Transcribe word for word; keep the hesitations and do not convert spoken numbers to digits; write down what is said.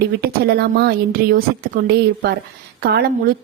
விட்டுச் செல்லலாமா என்று யோசித்துக் கொண்டே இருப்பார். காலம் முழு.